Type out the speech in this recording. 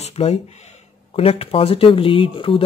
Supply. Connect positive lead to the